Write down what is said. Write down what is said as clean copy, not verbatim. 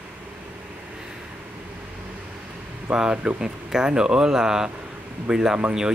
Và được một cái nữa là vì làm bằng nhựa.